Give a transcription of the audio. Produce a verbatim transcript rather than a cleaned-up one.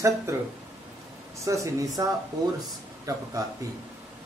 नक्षत्र शशि निशा ओर टपकाती।